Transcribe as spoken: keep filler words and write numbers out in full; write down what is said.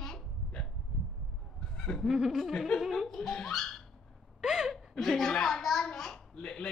Leg.